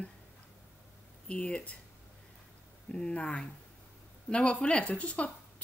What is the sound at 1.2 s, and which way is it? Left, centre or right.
Speech, centre.